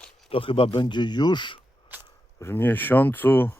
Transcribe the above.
To chyba będzie już w miesiącu.